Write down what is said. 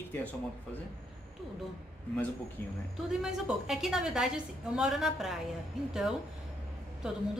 Que tem a sua moto pra fazer? Tudo. Mais um pouquinho, né? Tudo e mais um pouco. É que, na verdade, assim, eu moro na praia, então todo mundo